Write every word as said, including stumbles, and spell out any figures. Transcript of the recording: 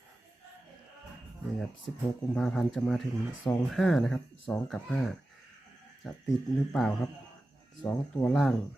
นี่ครับสิบหกกุมภาพันธ์จะมาถึงสองห้านะครับสองกับห้า จะติดหรือเปล่าครับ สองตัวล่าง